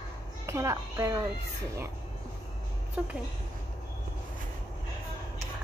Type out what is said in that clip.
Cannot barely see it. It's okay.